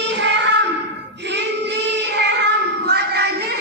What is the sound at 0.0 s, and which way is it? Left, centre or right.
Child singing, right.